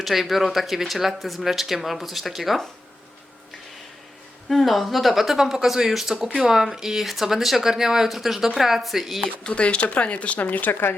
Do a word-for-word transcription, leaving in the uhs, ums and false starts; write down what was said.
Biorą takie, wiecie, latte z mleczkiem albo coś takiego. No, no dobra, to Wam pokazuję już, co kupiłam i co będę się ogarniała jutro też do pracy i tutaj jeszcze pranie też na mnie czeka.